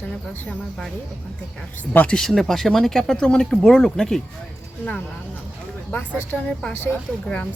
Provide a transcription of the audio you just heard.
স্ট্যান্ডের পাশে আমার বাড়ি, ওখান থেকে আসছি। বাস স্ট্যান্ডের পাশে মানে কি আপনার তো মানে একটু বড় লোক নাকি? না না না, বাস স্ট্যান্ডের পাশেই তো গ্রাম।